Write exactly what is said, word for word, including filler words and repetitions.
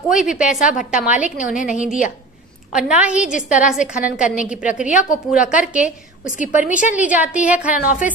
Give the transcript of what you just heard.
कोई भी पैसा भट्टा मालिक ने उन्हें नहीं दिया और न ही जिस तरह से खनन करने की प्रक्रिया को पूरा करके उसकी परमिशन ली जाती है खनन ऑफिस।